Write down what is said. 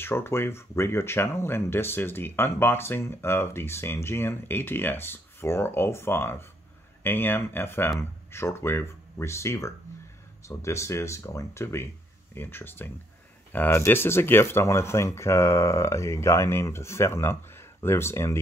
Shortwave radio channel, and this is the unboxing of the Sangean ATS 405 AM FM shortwave receiver. So this is going to be interesting. This is a gift. I want to thank a guy named Fernand, lives in the